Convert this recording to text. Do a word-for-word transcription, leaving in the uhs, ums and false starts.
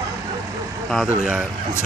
Ah, there they are.